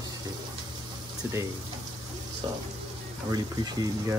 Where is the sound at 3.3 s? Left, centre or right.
Centre.